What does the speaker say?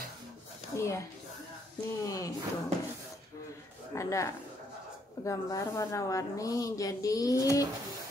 Iya, nih tuh ada gambar warna-warni. Jadi.